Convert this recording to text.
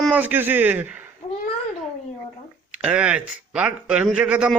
Maskesi. Bundan da oynuyorum. Evet. Bak örümcek adam.